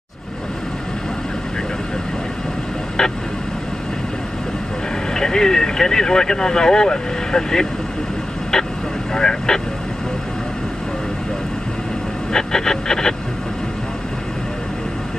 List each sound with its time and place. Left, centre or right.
3.0 s vehicle: centre
5.1 s speech: centre
9.1 s speech: centre
12.3 s a sound: centre